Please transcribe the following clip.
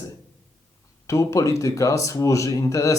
Tu polityka służy interesom.